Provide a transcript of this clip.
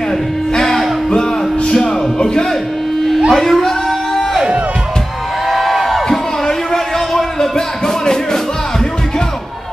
At the show, okay? Are you ready? Come on, are you ready? All the way to the back. I want to hear it loud. Here we go.